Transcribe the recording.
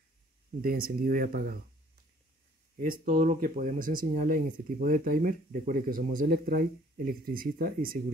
De encendido y apagado. Es todo lo que podemos enseñarle en este tipo de timer. Recuerde que somos Electray, electricista y seguridad.